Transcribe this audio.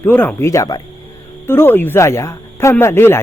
ပျိုးထောင်ပေးကြပါတယ်။သူတို့အယူဆအရဖတ်မှတ်လေ့လာ